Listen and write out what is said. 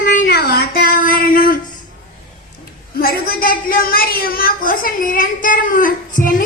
వాతావరణం, మరుగుదొడ్లు మరియు మా కోసం నిరంతరము.